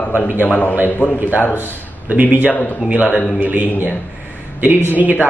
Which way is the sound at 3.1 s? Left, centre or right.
Centre.